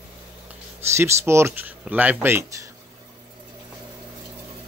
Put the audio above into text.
Sip Sport live bait.